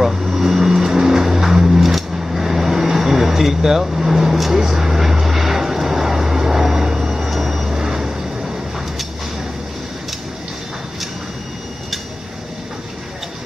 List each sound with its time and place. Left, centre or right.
0.0 s vehicle: centre
7.2 s vehicle: centre
7.7 s vehicle: centre